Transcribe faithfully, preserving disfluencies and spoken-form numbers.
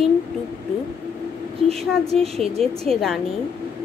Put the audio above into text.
টুকটুক কি সাজে সেজেছে রানী।